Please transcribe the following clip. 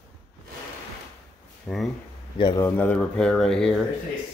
Okay, you got another repair right here.